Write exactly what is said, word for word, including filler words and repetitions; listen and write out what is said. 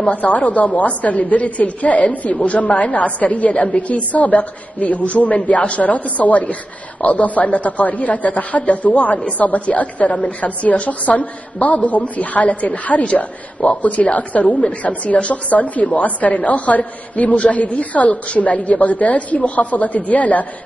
كما تعرض معسكر ليبرتي الكائن في مجمع عسكري أمريكي سابق لهجوم بعشرات الصواريخ. وأضاف أن تقارير تتحدث عن إصابة أكثر من خمسين شخصا، بعضهم في حالة حرجة، وقتل أكثر من خمسين شخصا في معسكر آخر لمجاهدي خلق شمالي بغداد في محافظة ديالى.